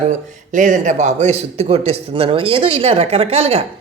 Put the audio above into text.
లేదంటే బాబోయ్ సుత్తి కొట్టేస్తుందనో, ఏదో ఇలా రకరకాలుగా.